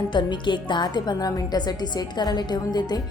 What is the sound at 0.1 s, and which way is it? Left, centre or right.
A woman's voice, left.